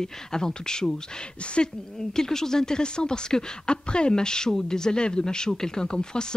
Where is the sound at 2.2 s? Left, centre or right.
Centre.